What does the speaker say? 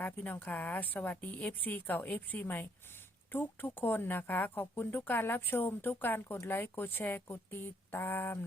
พี่น้องคะสวัสดี FC เก่า FC ใหม่ ทุกทุกคนนะคะ ขอบคุณทุกการรับชม ทุกการกดไลค์กดแชร์กดติดตาม